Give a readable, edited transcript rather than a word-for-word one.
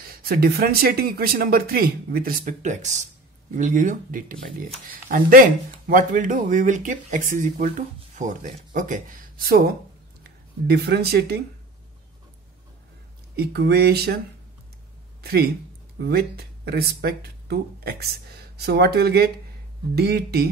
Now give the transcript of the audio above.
So differentiating equation number 3 with respect to x will give you dt by dx. And then what we'll do, we will keep x is equal to 4 there. Okay, so differentiating equation 3 with respect to x. So what we'll get? Dt.